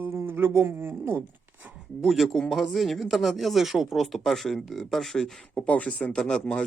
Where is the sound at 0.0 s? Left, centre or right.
Right.